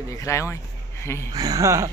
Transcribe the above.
देख रहे हो।